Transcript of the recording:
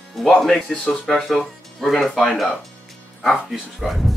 What makes this so special? We're going to find out after you subscribe.